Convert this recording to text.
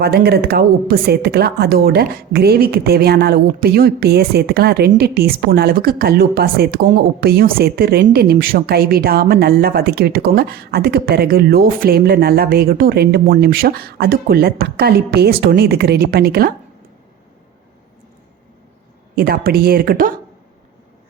வதங்குறதுக்காக உப்பு சேர்த்துக்கலாம். அதோட கிரேவிக்கு தேவையான அளவு உப்பையும் இப்பயே சேர்த்துக்கலாம். 2 டீஸ்பூன் அளவுக்கு கல் உப்பாக சேர்த்துக்கோங்க. உப்பையும் சேர்த்து 2 நிமிஷம் கைவிடாமல் நல்லா வதக்கி விட்டுக்கோங்க. அதுக்கு பிறகு லோ ஃப்ளேமில் நல்லா வேகட்டும் 2-3 நிமிஷம். அதுக்குள்ளே தக்காளி பேஸ்ட் ஒன்று இதுக்கு ரெடி பண்ணிக்கலாம். இது அப்படியே இருக்கட்டும்.